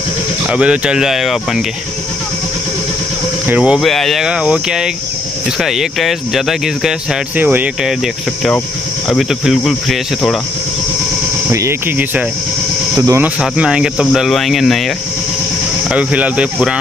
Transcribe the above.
अभी तो चल जाएगा अपन के, फिर वो भी आ जाएगा। वो क्या है, इसका एक टायर ज़्यादा घिस गया साइड से और एक टायर देख सकते हो आप अभी तो बिल्कुल फ्रेश है थोड़ा, और एक ही घिसा है, तो दोनों साथ में आएंगे तब डलवाएंगे नए। अभी फ़िलहाल तो ये पुराना।